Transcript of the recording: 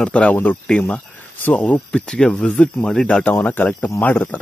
ಇರ್ತಾರೆ ಆ ಒಂದು ಟೀಮ್ನ. ಸೊ ಅವರು ಪಿಚ್ಗೆ ವಿಸಿಟ್ ಮಾಡಿ ಡಾಟಾವನ್ನು ಕಲೆಕ್ಟ್ ಮಾಡಿರ್ತಾರೆ.